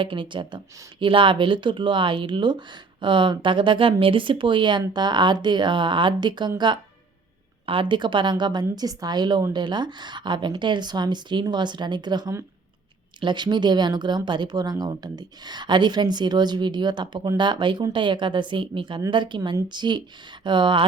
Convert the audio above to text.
ఇచ్చేద్దాం. ఇలా ఆ వెలుతురులో ఆ ఇల్లు దగదగ మెరిసిపోయేంత ఆర్థిక పరంగా మంచి స్థాయిలో ఉండేలా ఆ వెంకటేశ్వర స్వామి శ్రీనివాసుడి అనుగ్రహం, లక్ష్మీదేవి అనుగ్రహం పరిపూర్ణంగా ఉంటుంది. అది ఫ్రెండ్స్ ఈరోజు వీడియో. తప్పకుండా వైకుంఠ ఏకాదశి మీకు అందరికీ మంచి.